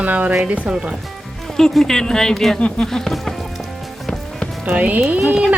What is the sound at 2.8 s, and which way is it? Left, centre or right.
Speech, centre.